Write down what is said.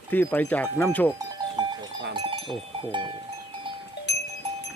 ที่ไปจากน้ำโชค โอ้โห